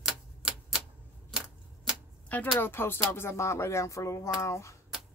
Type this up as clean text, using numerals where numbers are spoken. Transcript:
After I go to the post office, I might lay down for a little while.